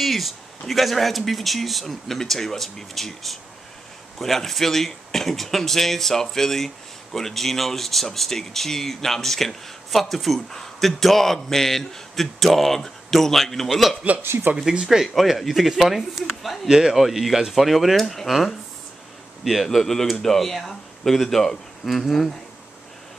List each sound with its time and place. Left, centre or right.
0.0 s speech: centre
14.2 s speech: right
14.6 s speech: centre
15.1 s speech: centre
16.6 s speech: centre